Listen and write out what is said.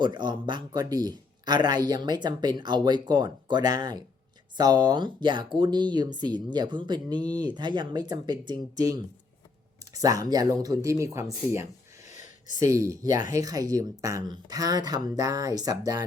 อดออมบ้างก็ดี อะไรยังไม่จำเป็นเอาไว้ก่อนก็ได้ 2. อย่ากู้หนี้ยืมสิน อย่าเพิ่งเป็นหนี้ถ้ายังไม่จำเป็นจริง ๆ 3. อย่าลงทุนที่มีความเสี่ยง 4. อย่าให้ใครยืมตังค์ถ้าทำได้สัปดาห์